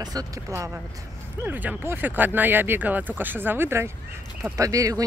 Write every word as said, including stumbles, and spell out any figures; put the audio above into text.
Красотки плавают. Ну, людям пофиг. Одна я бегала только что за выдрой. По, по берегу.